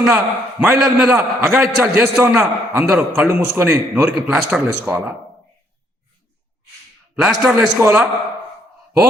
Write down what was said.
మహిళల మీద అఘాయిత్యాలు చేస్తూ ఉన్నా అందరూ కళ్ళు మూసుకొని నోరికి ప్లాస్టర్లు వేసుకోవాలా? ప్లాస్టర్లు వేసుకోవాలా?